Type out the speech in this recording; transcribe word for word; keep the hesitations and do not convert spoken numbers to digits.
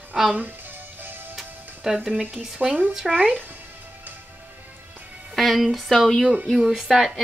Um, the, the Mickey Swings ride. And so you, you sat